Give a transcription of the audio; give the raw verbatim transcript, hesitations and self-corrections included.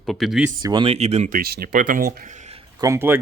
По підвісці вони ідентичні. Поэтому комплект.